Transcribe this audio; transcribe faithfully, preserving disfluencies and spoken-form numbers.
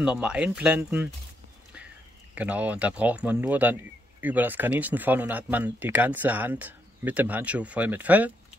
Nochmal einblenden. Genau, und da braucht man nur dann über das Kaninchen fahren und hat man die ganze Hand mit dem Handschuh voll mit Fell.